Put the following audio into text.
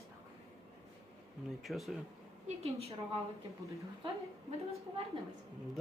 Нічого собі. Як інші рогалики будуть готові, ми до вас повернемось.